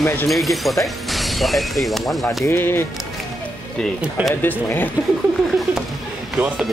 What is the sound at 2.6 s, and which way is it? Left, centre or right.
Speech, left.